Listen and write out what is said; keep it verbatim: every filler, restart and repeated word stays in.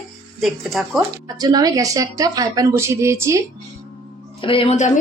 দেখতে থাকো। তার জন্য আমি গ্যাসে একটা ফ্রাই প্যান বসিয়ে দিয়েছি। এবার এর মধ্যে আমি